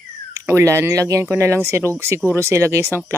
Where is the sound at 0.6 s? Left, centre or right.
Right.